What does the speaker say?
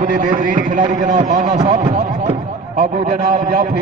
دے بہترین کھلاڑی جناب مانا صاحب، اگوں جناب جافی۔